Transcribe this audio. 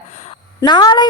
நாளை.